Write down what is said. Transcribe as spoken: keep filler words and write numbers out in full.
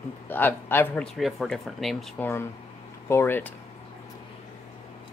I've, I've heard three or four different names for 'em, for it.